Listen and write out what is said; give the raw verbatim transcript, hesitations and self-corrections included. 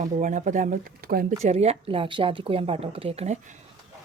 പോവാണ്. അപ്പോൾ നമ്മൾ കുഴമ്പ് ചെറിയ ലാക്ഷാതി കുഴമ്പാട്ടോ തേക്കണേ.